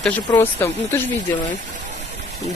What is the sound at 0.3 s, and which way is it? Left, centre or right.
Speech, centre.